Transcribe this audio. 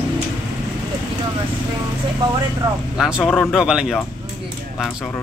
Dino Mas, sing sik powere trop. Langsung rondo paling ya. Nggih. Langsung.